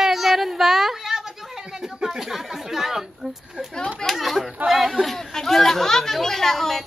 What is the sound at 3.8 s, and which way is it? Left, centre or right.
Speech, centre.